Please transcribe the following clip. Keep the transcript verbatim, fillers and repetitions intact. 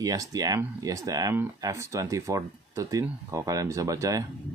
E S T M, E S T M F dua empat satu tiga kalau kalian bisa baca ya.